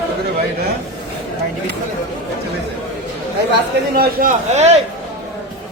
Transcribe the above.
ভাই 5 কেজি 900। এই।